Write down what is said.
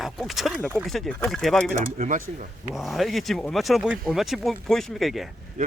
꽃게 천지입니다. 꽃게 천지. 꽃게 대박입니다. 얼마친가? 와, 이게 지금 얼마치 보이십니까 이게?